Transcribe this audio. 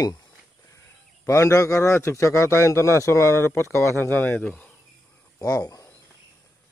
Bandara Yogyakarta International Airport kawasan sana itu. Wow.